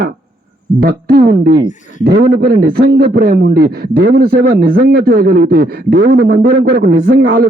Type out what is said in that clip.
భక్తి ఉండి, దేవుని పైన నిజంగా ప్రేమ ఉండి, దేవుని సేవ నిజంగా చేయగలిగితే, దేవుని మందిరం కొరకు నిజంగా.